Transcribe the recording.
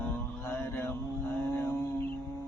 మనోహరము.